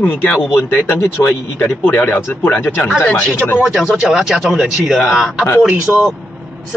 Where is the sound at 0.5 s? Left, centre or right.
Left.